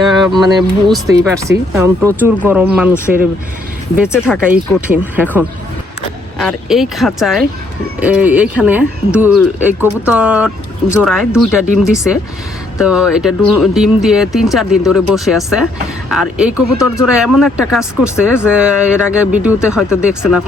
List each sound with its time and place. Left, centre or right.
0.3 s speech: centre
12.8 s speech: centre